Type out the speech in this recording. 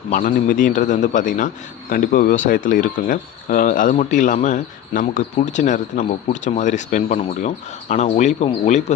மன நிம்மதின்றது வந்து பார்த்திங்கன்னா கண்டிப்பாக விவசாயத்தில் இருக்குங்க. அது மட்டும் இல்லாமல் நமக்கு பிடிச்ச நேரத்தை நம்ம பிடிச்ச மாதிரி ஸ்பெண்ட் பண்ண முடியும். ஆனால் உழைப்பை.